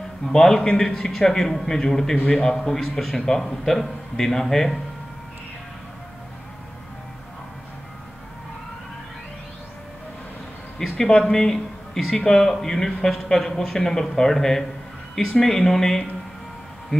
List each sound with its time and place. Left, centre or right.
0.2 s a man's voice: centre
10.8 s speech: centre